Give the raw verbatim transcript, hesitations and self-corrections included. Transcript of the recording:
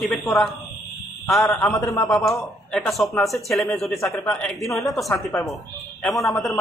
Motivate করা। আর আমাদের মা বাবাও একটা স্বপ্ন আছে, ছেলে মেয়ে যদি চাকরি পায় একদিন হইলে তো শান্তি পাবো, এমন আমাদের।